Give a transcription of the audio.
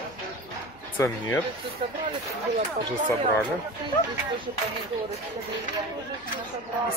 Цен нет. Уже собрали. Здесь тоже помидоры, цены нет, уже все собрали.